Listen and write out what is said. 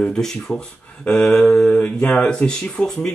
De Shifours. C'est Shifours.